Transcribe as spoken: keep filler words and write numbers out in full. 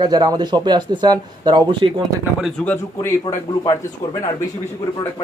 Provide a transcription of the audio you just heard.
যারা আমাদের শপে আসতে চান, তারা অবশ্যই এই কন্ট্যাক্ট নাম্বারে যোগাযোগ করে এই প্রোডাক্টগুলো পারচেস করবেন। আর বেশি বেশি করে প্রোডাক্ট।